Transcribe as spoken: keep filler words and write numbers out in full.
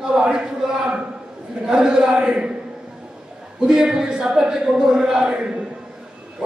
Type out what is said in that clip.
அழித்துவிடலாம் என்று கருதுகிறார்கள். புதிய புதிய சட்டத்தை கொண்டு வருகிறார்கள்.